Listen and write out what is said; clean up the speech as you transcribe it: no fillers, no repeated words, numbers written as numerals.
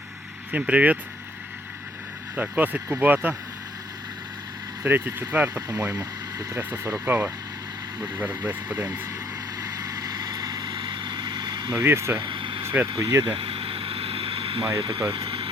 Всім привіт. Так, косить Кубота. 34, по-моєму, чи 340. Буду зараз ближче подивимося. Новіше, швидко їде. Має таке.